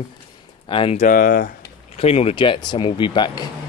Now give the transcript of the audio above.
and clean all the jets, and we'll be back.